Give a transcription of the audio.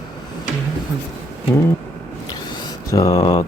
자,